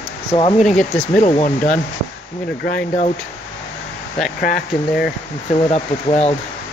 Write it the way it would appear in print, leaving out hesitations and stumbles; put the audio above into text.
So I'm going to get this middle one done. I'm going to grind out that crack in there and fill it up with weld.